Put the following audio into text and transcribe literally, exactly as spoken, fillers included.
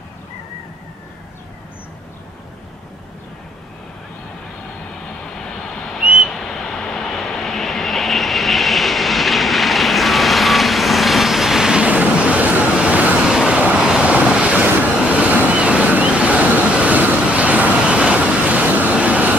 (no speech)